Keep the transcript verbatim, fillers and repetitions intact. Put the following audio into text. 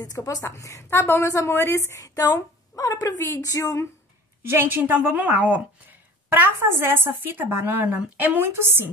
Que eu postar. Tá bom, meus amores? Então, bora pro vídeo. Gente, então vamos lá, ó. Pra fazer essa fita banana, é muito simples.